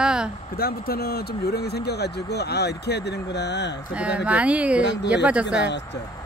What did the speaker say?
그 다음부터는 좀 요령이 생겨가지고 아, 이렇게 해야 되는구나. 그래서 네, 그다음에 많이 고랑도 예쁘게 예뻐졌어요. 나왔죠.